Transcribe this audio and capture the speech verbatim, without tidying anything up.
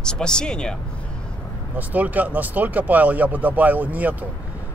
Спасения. Настолько, настолько, Павел, я бы добавил, нету.